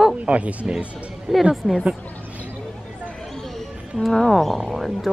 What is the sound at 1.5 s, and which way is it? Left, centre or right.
Speech, centre.